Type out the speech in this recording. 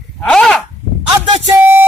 Ha. Adda ce.